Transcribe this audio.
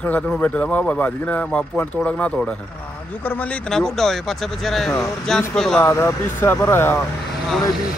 खातर में बैठे था, मैं भाज गई ना, मैं पॉइंट तोड़ा ना तोड़ा है। हाँ, जुकर मली इतना बूढ़ा होए, पाछे पीछे रहे। और जान 20 पे चला था, 20 पर आया, 1.75